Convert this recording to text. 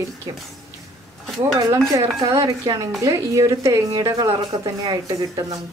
ഇരിക്കും. അപ്പോൾ വെള്ളം ചേർക്കാതെ അരയ്ക്കുകയാണെങ്കിൽ ഈ ഒരു തേങ്ങയുടെ കളറൊക്കെ തന്നെ ആയിട്ട് കിട്ടും നമുക്ക്.